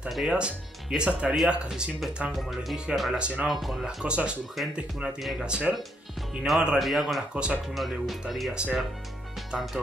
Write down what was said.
Tareas, y esas tareas casi siempre están, como les dije, relacionadas con las cosas urgentes que uno tiene que hacer y no en realidad con las cosas que uno le gustaría hacer, tanto.